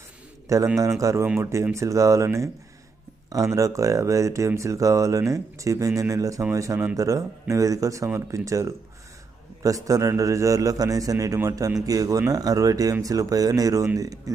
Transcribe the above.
తెలంగాణకు 63 టీఎంసీలు కావాలని, ఆంధ్రాకు 55 టీఎంసీలు కావాలని చీఫ్ ఇంజనీర్ల సమావేశానంతర నివేదికలు సమర్పించారు. ప్రస్తుతం రెండు రిజర్వాయర్ల కనీస నీటి మట్టానికి ఎగువన 60 టీఎంసీలకు పైగా నీరు ఉంది.